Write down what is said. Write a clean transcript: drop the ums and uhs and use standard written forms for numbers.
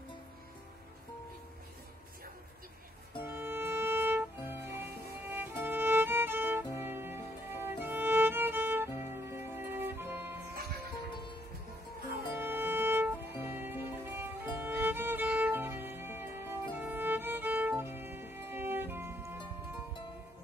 (no speech)